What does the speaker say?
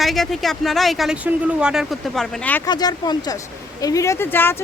জায়গা থেকে আপনারা এই কালেকশনগুলো অর্ডার করতে পারবেন। 1050। এই ভিডিওতে যা আছে।